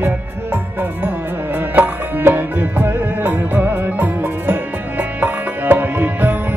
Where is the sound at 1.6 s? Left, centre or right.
Right.